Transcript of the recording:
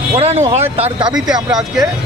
করানো হয়, তার দাবিতে আমরা আজকে।